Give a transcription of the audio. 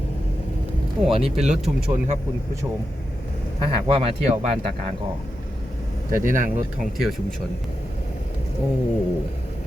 โอ้อันนี้เป็นรถชุมชนครับคุณผู้ชม ถ้าหากว่ามาเที่ยวบ้านตากลางก็ จะได้นั่งรถท่องเที่ยวชุมชน โอ้